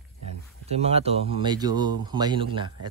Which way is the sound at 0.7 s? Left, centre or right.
Right.